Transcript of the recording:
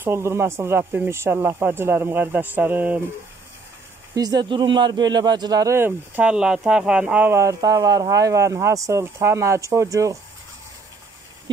Soldurmasın Rabbim inşallah bacılarım, kardeşlerim. Bizde durumlar böyle bacılarım. Tarla, tahan, avar, davar, hayvan, hasıl, tana, çocuk.